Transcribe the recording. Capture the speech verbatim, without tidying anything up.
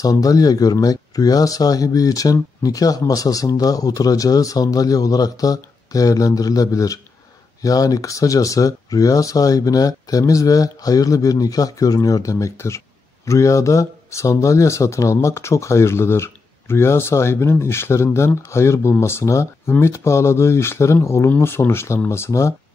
Sandalye görmek, rüya sahibi için nikah masasında oturacağı sandalye olarak da değerlendirilebilir. Yani kısacası rüya sahibine temiz ve hayırlı bir nikah görünüyor demektir. Rüyada sandalye satın almak çok hayırlıdır. Rüya sahibinin işlerinden hayır bulmasına, ümit bağladığı işlerin olumlu sonuçlanmasına,